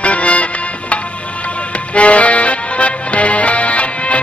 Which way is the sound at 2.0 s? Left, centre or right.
Left.